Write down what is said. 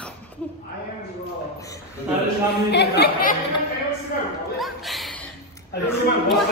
I am as well. That is not me. Anyone see my wallet? I didn't see my wallet.